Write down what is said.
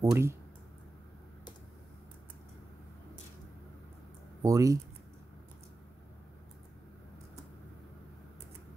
Ori. Ori.